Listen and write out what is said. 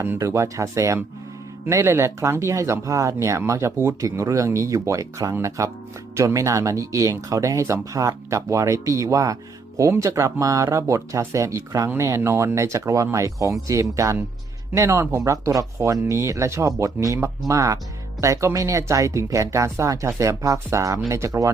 หรือว่าชาแซม ในหลาย ๆ ครั้งที่ให้สัมภาษณ์เนี่ยมักจะพูดถึงเรื่องนี้อยู่บ่อยครั้งนะครับ จนไม่นานมานี้เองเขาได้ให้สัมภาษณ์กับวาไรตี้ว่า ผมจะกลับมารับบทชาแซมอีกครั้งแน่นอนในจักรวาลใหม่ของเจมส์กัน แน่นอนผมรักตัวละครนี้และชอบบทนี้มาก ๆ แต่ก็ไม่แน่ใจถึงแผนการสร้างชาแซมภาค 3 ในจักรวาล